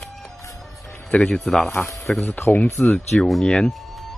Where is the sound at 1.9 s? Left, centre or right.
Left.